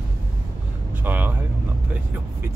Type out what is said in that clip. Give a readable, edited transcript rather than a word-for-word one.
Sorry, I hope I'm not putting your video.